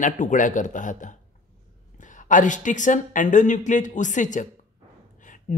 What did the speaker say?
ટુકડા કરતા હતા. આ રિસ્ટ્રિક્શન એન્ડોન્યુક્લિએઝ ઉત્સેચક.